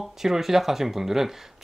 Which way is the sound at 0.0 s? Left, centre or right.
Centre.